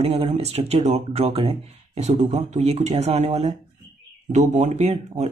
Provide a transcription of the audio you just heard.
अगर हम structure draw करें SO2 का तो ये कुछ ऐसा आने वाला है, दो बॉन्ड पेयर और।